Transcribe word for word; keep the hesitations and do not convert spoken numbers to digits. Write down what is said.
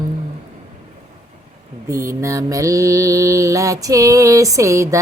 దినమెల్ల చేసేద.